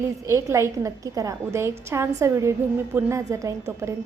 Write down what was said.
Please एक like नक्की करा. उद्या एक छानसा व्हिडिओ घेऊन मी पुन्हा हजर राहीन. तोपर्यंत.